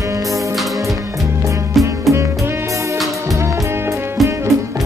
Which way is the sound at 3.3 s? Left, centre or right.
Right.